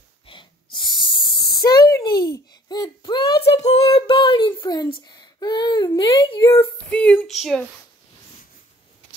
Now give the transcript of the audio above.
Sony, with proud support Bonnie Friends, make your future.